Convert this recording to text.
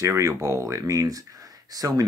Cereal bowl. It means so many.